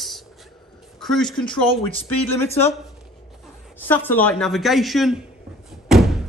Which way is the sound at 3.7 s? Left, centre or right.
Centre.